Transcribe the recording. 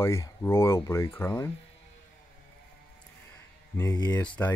Royal Blue Chrome. New Year's Day.